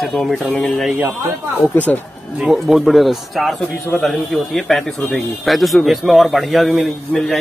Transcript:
2 metre में मिल जाएगी आपको। ओके सर, बहुत बढ़िया। 420 रुपए दर्जन की होती है, 35 रुपए की। 35 रुपए। इसमें और बढ़िया भी मिल जाएगी।